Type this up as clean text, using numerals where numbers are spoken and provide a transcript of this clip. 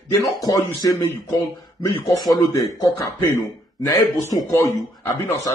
They not call you say may you call follow the call campaign. Oh. Na Ebo Stone call you. I been.